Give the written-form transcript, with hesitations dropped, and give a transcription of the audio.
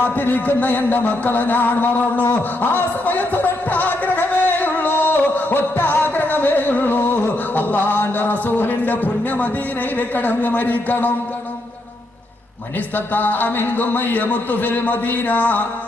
കാത്തിരിക്കുന്ന എന്റെ മക്കളെ ഞാൻ മറന്നു. ആ സമയത്ത് ഒറ്റ ആഗ്രഹമേ ഉള്ളൂ, ഒറ്റ ആഗ്രഹമേ ഉള്ളൂ, അള്ളാന്റെ റസൂലിന്റെ പുണ്യമദീനയിൽ കിടന്ന് മരിക്കണം. മനിസ്തത്താ മിൻകും അയ്യമുത്തു ഫിൽ മദീന.